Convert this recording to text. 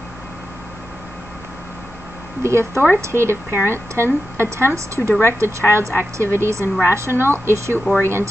The authoritative parent attempts to direct a child's activities in rational, issue-oriented